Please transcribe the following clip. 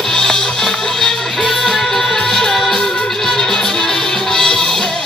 It's my confession to you.